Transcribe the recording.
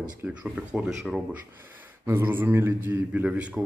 Якщо ти ходиш і робиш незрозумілі дії біля військових.